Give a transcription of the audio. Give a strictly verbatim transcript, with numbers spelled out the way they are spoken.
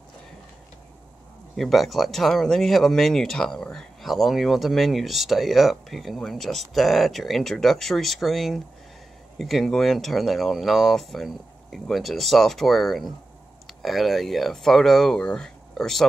Your backlight timer. Then you have a menu timer. How long you want the menu to stay up. You can go in and adjust that. Your introductory screen. You can go in and turn that on and off, and you can go into the software and add a uh, photo or, or something.